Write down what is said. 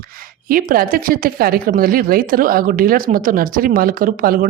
ಈ ಪ್ರಾತ್ಯಕ್ಷಿತೆ ಕಾರ್ಯಕ್ರಮದಲ್ಲಿ ರೈತರು ಹಾಗೂ ಡೀಲರ್ಸ್ ಮತ್ತು ನರ್ಸರಿ ಮಾಲೀಕರು ಪಾಲ್ಗೊಂಡು.